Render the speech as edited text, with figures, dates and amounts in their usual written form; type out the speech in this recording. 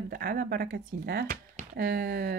نبدأ على بركة الله.